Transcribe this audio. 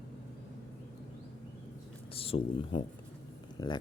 06 และ